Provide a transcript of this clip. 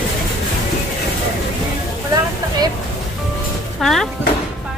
Wala kang takip. Ha?